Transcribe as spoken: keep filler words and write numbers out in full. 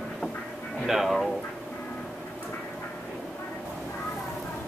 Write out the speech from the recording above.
No.